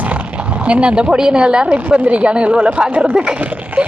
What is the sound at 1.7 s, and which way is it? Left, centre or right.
A woman's voice, right.